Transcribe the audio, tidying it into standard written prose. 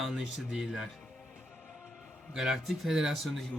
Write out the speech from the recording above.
Anlayışlı değiller. Galaktik Federasyon'daki.